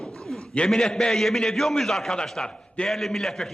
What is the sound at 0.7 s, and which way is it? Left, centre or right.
A man's voice, centre.